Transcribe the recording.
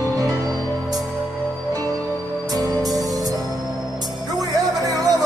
Do we have any